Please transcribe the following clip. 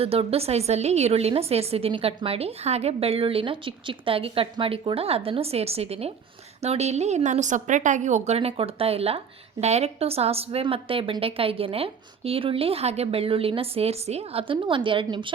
ದೊಡ್ಡ ಸೈಜಲ್ಲಿ ಈರುಳ್ಳಿನ ಸೇರಿಸಿದ್ದೀನಿ ಕಟ್ ಮಾಡಿ. ಹಾಗೆ ಬೆಳ್ಳುಳ್ಳಿನ ಚಿಕ್ಕ ಚಿಕ್ಕದಾಗಿ ಕಟ್ ಮಾಡಿ ಕೂಡ ಅದನ್ನು ಸೇರಿಸಿದ್ದೀನಿ. ನೋಡಿ, ಇಲ್ಲಿ ನಾನು ಸಪ್ರೇಟಾಗಿ ಒಗ್ಗರಣೆ ಕೊಡ್ತಾ ಇಲ್ಲ. ಡೈರೆಕ್ಟು ಸಾಸಿವೆ ಮತ್ತು ಬೆಂಡೆಕಾಯಿಗೆ ಈರುಳ್ಳಿ ಹಾಗೆ ಬೆಳ್ಳುಳ್ಳಿನ ಸೇರಿಸಿ ಅದನ್ನು 1-2 ನಿಮಿಷ.